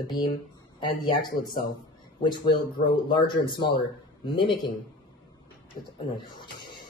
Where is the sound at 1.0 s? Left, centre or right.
Centre.